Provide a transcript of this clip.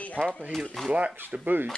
Papa, he likes the boot.